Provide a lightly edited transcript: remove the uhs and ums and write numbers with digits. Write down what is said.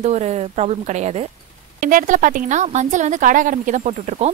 ஒரு ப்ராப்ளம் கிடையாது. இந்த இடத்துல பார்த்தீங்கன்னா மஞ்சள் வந்து காடா கடமைக்கு தான் போட்டுட்ருக்கோம்.